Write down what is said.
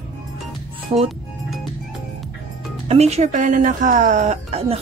Foot. Make sure pala na naka